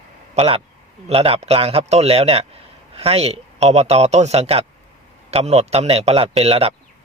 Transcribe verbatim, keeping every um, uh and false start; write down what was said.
ปลัดระดับกลางทับต้นแล้วเนี่ย ให้อบตต้นสังกัด กำหนดตำแหน่งปลัดเป็นระดับ